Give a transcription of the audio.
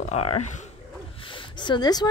Are. So this one.